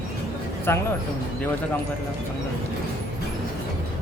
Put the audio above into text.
चांगलं वाटतं, म्हणजे देवाचं काम करायला चांगलं वाटतं.